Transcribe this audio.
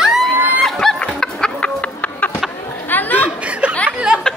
Ano? Ano?